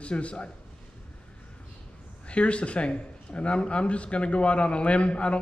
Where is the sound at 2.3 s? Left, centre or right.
Left.